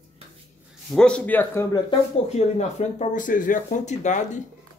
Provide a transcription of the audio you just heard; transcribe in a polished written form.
Vou subir a câmera até um pouquinho ali na frente para vocês verem a quantidade.